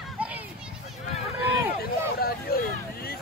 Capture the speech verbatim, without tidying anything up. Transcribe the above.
Tengok orang dia.